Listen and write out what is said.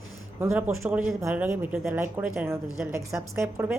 বন্ধুরা, প্রশ্ন করে যদি ভালো লাগে ভিডিওতে লাইক করে চ্যানেলটাকে সাবস্ক্রাইব করবে।